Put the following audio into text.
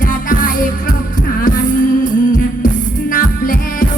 จะได้ครบครัน นับแล้ว